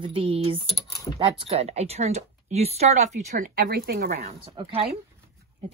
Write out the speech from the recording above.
These, that's good. You start off, you turn everything around, okay?